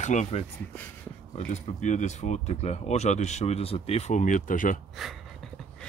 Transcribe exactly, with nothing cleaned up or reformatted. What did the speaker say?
Fetzen. Weil das Papier, das Foto gleich. Oh, schau, das ist schon wieder so deformiert da schon.